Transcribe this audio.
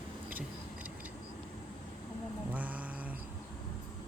그래, 그래, 그래. 어머머. 와.